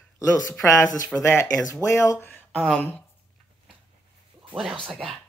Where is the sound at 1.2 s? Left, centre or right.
Left.